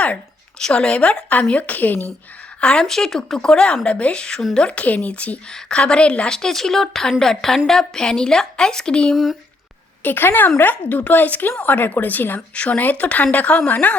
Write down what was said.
চলো এবার আমিও খেয়ে নিই। আরামসে টুকটুক করে আমরা বেশ সুন্দর খেয়ে নিচ্ছি। খাবারের লাস্টে ছিল ঠান্ডা ঠান্ডা vanilla ice cream. এখানে আমরা দুটো ice cream order করেছিলাম। সোনাইয়ের তো ঠান্ডা খাওয়া মানা।